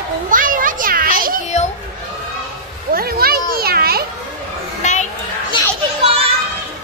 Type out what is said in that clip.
Cũng quay hết vậy. Ủa thì quay gì vậy? Này, nhảy đi con.